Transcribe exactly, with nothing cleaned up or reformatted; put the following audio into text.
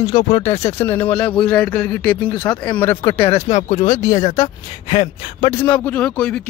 Inch का पूरा tyre section रहने वाला है, वही रेड कलर की टेपिंग के साथ M R F का टायर इसमें आपको जो है दिया जाता है। बट इसमें आपको जो है कोई भी।